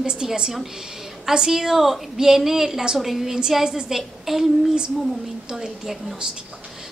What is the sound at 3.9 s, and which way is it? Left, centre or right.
Speech, centre.